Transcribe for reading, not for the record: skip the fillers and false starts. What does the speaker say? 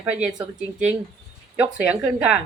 พระเยซูจริง ๆ ยกเสียงขึ้นค่ะ